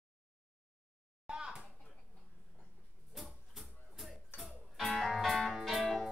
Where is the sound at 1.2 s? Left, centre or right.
Right.